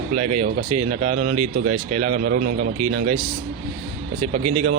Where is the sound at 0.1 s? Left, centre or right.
Right.